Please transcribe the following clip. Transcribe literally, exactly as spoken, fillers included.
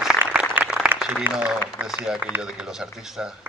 Chirino decía aquello de que los artistas